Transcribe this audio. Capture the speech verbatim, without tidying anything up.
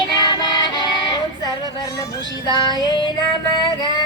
ஓம் சர்வவர்ணபூஷிதாயை நமக.